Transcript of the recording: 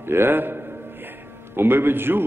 Yeah? Yeah. Well, maybe it's you.